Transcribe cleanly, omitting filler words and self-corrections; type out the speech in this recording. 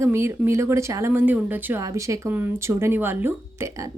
మీలో కూడా చాలామంది ఉండొచ్చు ఆ అభిషేకం చూడని వాళ్ళు.